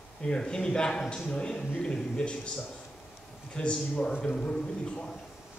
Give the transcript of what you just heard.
You're going to pay me back my 2 million, and you're going to be rich yourself because you are going to work really hard.